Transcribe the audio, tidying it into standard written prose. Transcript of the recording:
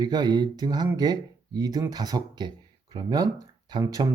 1등 1개, 2등 5개. 그러면 당첨.